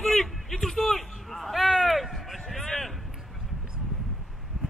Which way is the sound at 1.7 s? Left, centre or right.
Centre.